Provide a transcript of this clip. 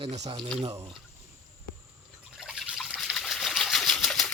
Nasanay na oh.